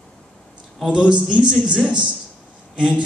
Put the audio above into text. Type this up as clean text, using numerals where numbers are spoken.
Although these exist and